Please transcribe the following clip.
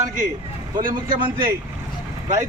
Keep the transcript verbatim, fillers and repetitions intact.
తొలి ముఖ్యమంత్రి రైతు.